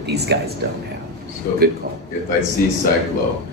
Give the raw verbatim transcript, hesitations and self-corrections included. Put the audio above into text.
These guys don't have. So Good call. If I see cyclo,